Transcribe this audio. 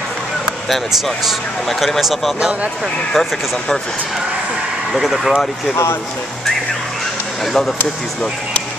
Damn, it sucks. Am I cutting myself out now? No, that's perfect. Perfect, because I'm perfect. Look at the Karate Kid. Look at this. I love the 50s look.